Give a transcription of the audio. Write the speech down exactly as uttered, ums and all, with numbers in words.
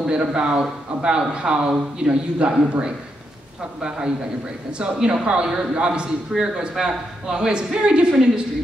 Bit about, about how, you know, you got your break. Talk about how you got your break. And so, you know, Carl, your, obviously your career goes back a long way. It's a very different industry.